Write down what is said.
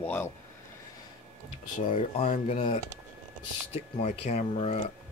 While. So I'm gonna stick my camera.